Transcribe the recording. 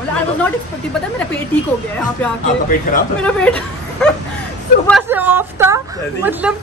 I was not expecting, पता है मेरा पेट ठीक हो गया है यहाँ पे आके। आपका पेट खराब था? मेरा पेट सुबह से ऑफ था, मतलब।